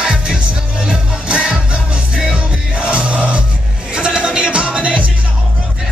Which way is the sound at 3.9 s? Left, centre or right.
Right.